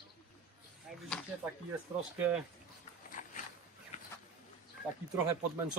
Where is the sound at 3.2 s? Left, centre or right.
Left.